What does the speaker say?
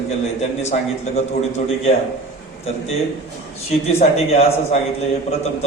केलंय. त्यांनी सांगितलं का थोडी थोडी घ्या, तर ते शेतीसाठी घ्या असं सांगितलं. हे प्रथम.